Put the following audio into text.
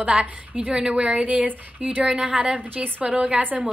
That you don't know where it is, you don't know how to have a G-spot orgasm. Well,